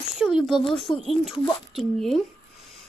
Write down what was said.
Sorry, brother, for interrupting you.